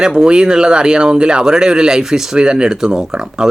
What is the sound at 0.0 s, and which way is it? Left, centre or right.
Speech, centre.